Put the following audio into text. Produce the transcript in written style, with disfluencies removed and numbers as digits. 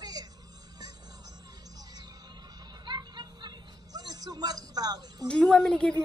What is too much about it? Do you want me to give you